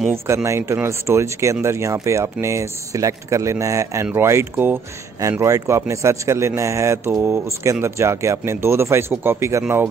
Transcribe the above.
Move करना है internal storage के अंदर। यहाँ पे आपने सिलेक्ट कर लेना है एंड्रॉयड को। एंड्रॉयड को आपने सर्च कर लेना है, तो उसके अंदर जाके आपने दो दफ़ा इसको कॉपी करना होगा।